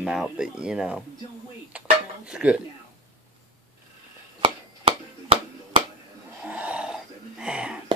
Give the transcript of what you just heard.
Out, but you know, it's good. Man.